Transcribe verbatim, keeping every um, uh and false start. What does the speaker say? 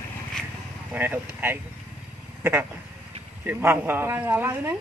ម៉ែហូបឯងគេបងហ៎ ត្រូវឥឡូវហ្នឹង។